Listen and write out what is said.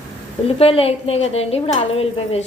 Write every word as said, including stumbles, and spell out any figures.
ఉల్లిపాయలు వేగుతున్నాయి కదండి, ఇప్పుడు అల్లం వెల్లిపాయ పేస్ట్.